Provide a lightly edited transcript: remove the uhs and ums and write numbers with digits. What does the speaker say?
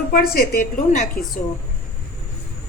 પડશે તેટલું નાખીશું.